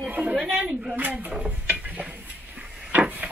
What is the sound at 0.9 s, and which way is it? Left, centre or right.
Speech, right.